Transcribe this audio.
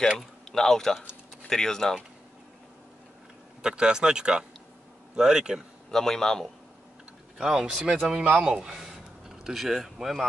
Na auta, kterýho znám. Tak to je jasnačka. Za Erikem. Za mojí mámou. Kámo, musíme jít za mojí mámou, protože moje máma.